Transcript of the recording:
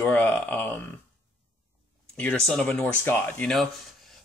You're the son of a Norse god, you know?